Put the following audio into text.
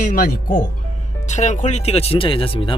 만 있고 차량 퀄리티가 진짜 괜찮습니다.